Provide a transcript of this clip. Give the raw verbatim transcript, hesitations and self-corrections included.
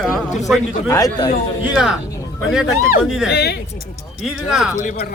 ಹಮ್ಮಿಕೊಂಡಿದ್ವಿ. ಈಗ ಕೊನೆಯ ಘಟ್ಟಕ್ಕೆ ಬಂದಿದೆ. ಈ ದಿನ.